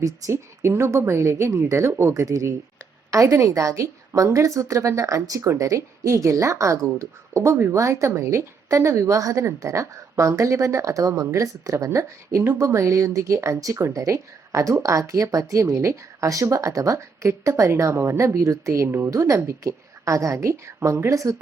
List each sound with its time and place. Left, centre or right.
0.0 s speech: right
0.7 s speech: right
2.2 s speech: right
19.1 s speech: right